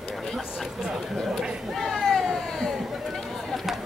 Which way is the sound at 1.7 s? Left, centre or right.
Centre.